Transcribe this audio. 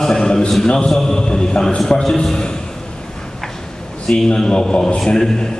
Second by Mr. Donoso. Any comments or questions? Seeing none, roll call. Mr. Kennedy?